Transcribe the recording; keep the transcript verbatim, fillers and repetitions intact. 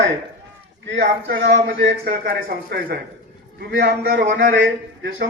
आहे की आमच्या गावामध्ये एक सहकारी संस्था आहे साहेब. तुम्ही आमदार होणार आहे हे.